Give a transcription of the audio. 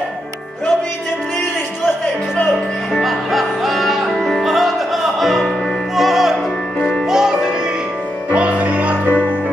Robíte príliš dlhé kroky. Adam, poď, pozri, pozri na tú.